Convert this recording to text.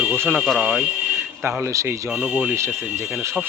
ঘোষণা করা হয়, তাহলে সেই জনবহুল স্টেশন যেখানে সব।